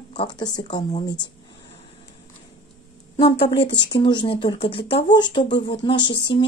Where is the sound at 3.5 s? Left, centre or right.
Centre.